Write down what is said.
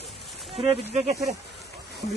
Şuraya bir düze getirin.